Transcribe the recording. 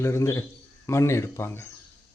இருந்து மண் எடுப்பாங்க.